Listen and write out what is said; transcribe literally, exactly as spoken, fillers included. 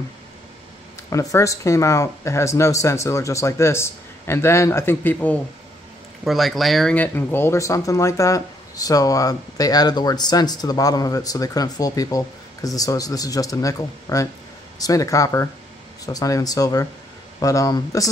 When it first came out, it has no cents. It looked just like this. And then I think people were like layering it in gold or something like that. So uh, they added the word cents to the bottom of it so they couldn't fool people, because this was, this is just a nickel, right? It's made of copper, so it's not even silver. But um, this is